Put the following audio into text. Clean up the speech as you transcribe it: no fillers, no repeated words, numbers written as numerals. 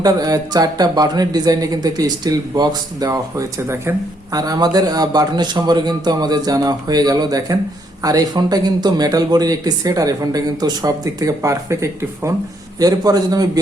চারটা বাটনের ডিজাইনে কিন্তু একটি স্টিল বক্স দেওয়া হয়েছে দেখেন। আর আমাদের বাটনের সম্পর্কে কিন্তু আমাদের জানা হয়ে গেল দেখেন। আর এই ফোনটা কিন্তু মেটাল বডির একটি সেট, আর এই ফোনটা কিন্তু সব দিক থেকে পারফেক্ট একটি ফোন। এরপরে যদি আমি